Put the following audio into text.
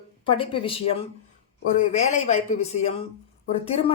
படிப்பு விஷயம், ஒரு வேலை வாய்ப்பு விஷயம், ஒரு திருமண.